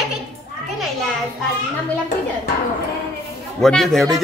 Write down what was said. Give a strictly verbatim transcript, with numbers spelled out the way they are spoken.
Cái, cái này là à, năm mươi lăm ký là được. Quỳnh giới thiệu đi.